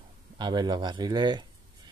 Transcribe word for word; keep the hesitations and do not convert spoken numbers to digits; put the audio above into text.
A ver los barriles.